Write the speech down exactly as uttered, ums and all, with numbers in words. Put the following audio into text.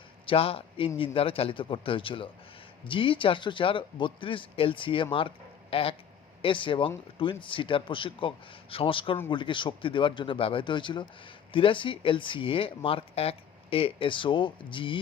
চার ইঞ্জিন দ্বারা চালিত করতে হয়েছিল। জি চারশো চার বত্রিশ এলসিএ মার্ক এক এস এবং টুইন সিটার প্রশিক্ষক সংস্করণগুলিকে শক্তি দেওয়ার জন্য ব্যবহৃত হয়েছিল। তিরাশি এলসিএ মার্ক এক এএসও জি।